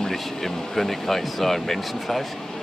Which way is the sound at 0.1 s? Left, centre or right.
Centre.